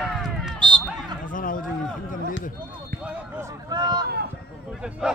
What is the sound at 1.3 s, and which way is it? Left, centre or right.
Speech, left.